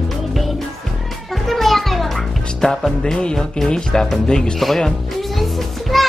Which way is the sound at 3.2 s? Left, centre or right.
Centre.